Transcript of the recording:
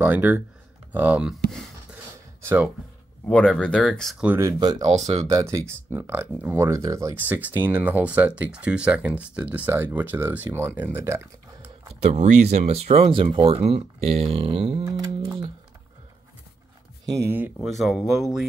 Binder. So, whatever, they're excluded, but also that takes, what are there, like 16 in the whole set? Takes 2 seconds to decide which of those you want in the deck. The reason Mastrone's important is he was a lowly